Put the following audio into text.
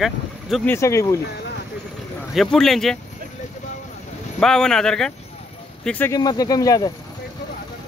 का जुपणी सगळी बोली. हे पुढल्यांचे 52,000 का? फिक्स किंमत का कमी जादा?